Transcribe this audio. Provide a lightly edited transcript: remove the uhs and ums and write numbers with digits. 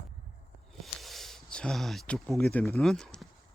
자, 이쪽 보게 되면은.